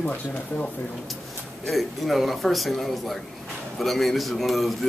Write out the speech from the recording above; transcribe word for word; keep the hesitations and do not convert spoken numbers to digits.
Much N F L film. Yeah, you know, when I first seen it, I was like, but I mean, this is one of those deals.